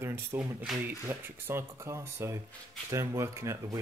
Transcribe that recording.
Another instalment of the electric cyclecar. So today I'm working at the wheel.